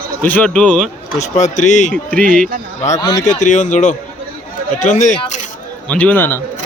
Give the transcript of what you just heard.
Pushpa 2. Pushpa 3. 3. రాకముందుకే 3 ఉంది చూడు, ఎట్లుంది? మంచిగా ఉందా అన్న?